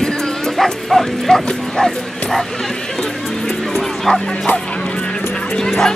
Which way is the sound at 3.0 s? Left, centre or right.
Centre.